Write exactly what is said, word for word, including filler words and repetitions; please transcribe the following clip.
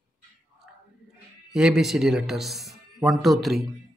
A B C D letters one two three.